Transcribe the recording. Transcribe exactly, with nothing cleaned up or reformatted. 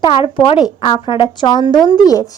তারপরে আপনারা চন্দন দিয়ে।